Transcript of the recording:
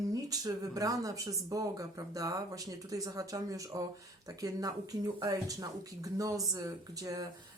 Tajemniczy, wybrana przez Boga, prawda? Właśnie tutaj zahaczamy już o takie nauki New Age, nauki gnozy, gdzie